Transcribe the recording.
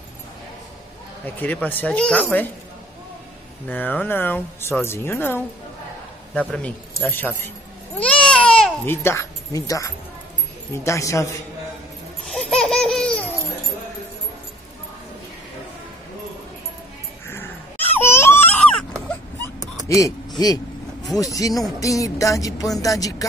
Vai querer passear de carro, é? Não, não. Sozinho não. Dá pra mim, dá a chave. Me dá, me dá. Me dá a chave. Ei, ei, você não tem idade pra andar de carro.